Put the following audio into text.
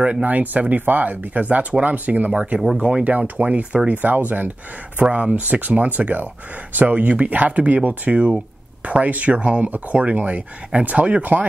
At 975, because that's what I'm seeing in the market. We're going down 20, 30,000 from 6 months ago. So you have to be able to price your home accordingly and tell your client.